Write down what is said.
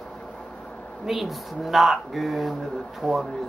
Needs to not go into the 20s.